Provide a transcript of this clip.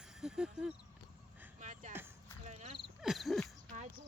มาจากอะไรนะ ท้ายทุ่ง